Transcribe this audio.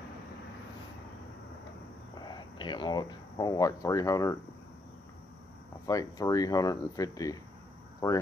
Damn, I looked like 300, I think 350,